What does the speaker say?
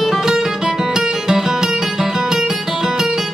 (no speech)